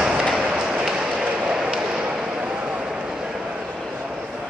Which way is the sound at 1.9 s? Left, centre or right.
Centre.